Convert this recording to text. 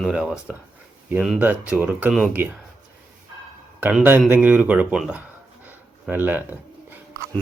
ഒരവസ്ഥ. എന്താ ചൊറുക്കം നോക്കിയ, കണ്ട എന്തെങ്കിലും ഒരു കുഴപ്പമുണ്ടോ? നല്ല.